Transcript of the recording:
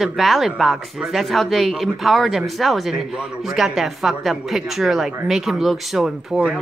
The ballot boxes. That's how they empower themselves. And he's got that fucked up picture, like make him look so important.